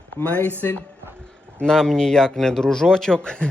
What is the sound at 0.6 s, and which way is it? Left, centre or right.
Speech, left.